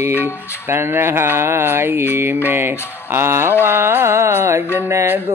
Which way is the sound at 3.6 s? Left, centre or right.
Right.